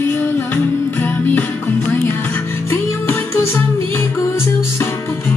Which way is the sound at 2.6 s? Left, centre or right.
Left.